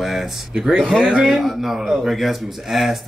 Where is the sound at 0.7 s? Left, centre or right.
Centre.